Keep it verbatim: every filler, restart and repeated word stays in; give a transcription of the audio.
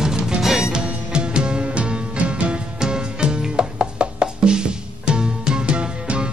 Hey.